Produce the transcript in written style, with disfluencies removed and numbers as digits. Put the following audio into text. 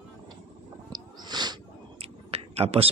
आपस।